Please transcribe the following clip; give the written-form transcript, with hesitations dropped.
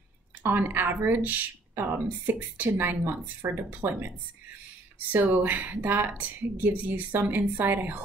On average, 6 to 9 months for deployments. So that gives you some insight. I